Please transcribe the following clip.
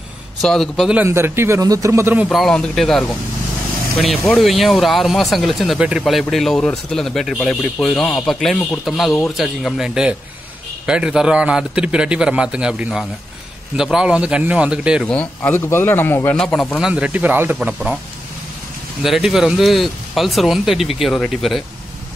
So அதுக்கு பதிலாக இந்த ரெக்டிஃபையர் வந்து திரும்ப திரும்ப ப்ராப்ளம் வந்துக்கிட்டே தான் இருக்கும். இப்போ நீங்கள் போடுவீங்க, ஒரு 6 மாதம் கழிச்சு இந்த பேட்டரி பழையபடி இல்லை ஒரு வருஷத்தில் இந்த பேட்டரி பழையபடி போயிடும். அப்போ கிளைம் கொடுத்தோம்னா அது over charging complaint, battery தர்றோம், நான் அது திருப்பி ரெக்டிஃபையரை மாற்றுங்க அப்படின்வாங்க. இந்த ப்ராப்ளம் வந்து கண்டினியூ வந்துக்கிட்டே இருக்கும். அதுக்கு பதிலாக நம்ம என்ன பண்ண போகிறோம்னா இந்த ரெக்டிஃபையர் ஆல்டர் பண்ண போகிறோம். இந்த ரெக்டிஃபையர் வந்து பல்சர் 135 ஒரு ரெக்டிஃபையர்.